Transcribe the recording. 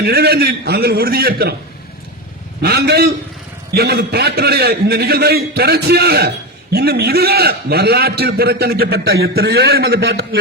நினைவேந்தலில் நாங்கள் உறுதியேற்கிறோம். நாங்கள் எமது பாட்டனுடைய இந்த நிகழ்வை தொடர்ச்சியாக இன்னும் இதுகால வரலாற்றில் புறக்கணிக்கப்பட்ட எத்தனையோ எமது பாட்டன்கள்.